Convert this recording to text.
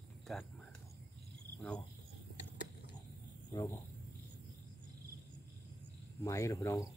กัดมา เนาะ เนาะ ไหมเหรอพี่น้อง